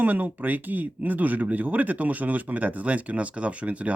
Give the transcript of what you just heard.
Про який не дуже люблять говорити, тому що, ну, ви ж пам'ятаєте, Зеленський у нас сказав, що він з